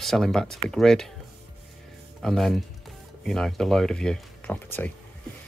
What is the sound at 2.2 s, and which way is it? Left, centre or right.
Speech, centre.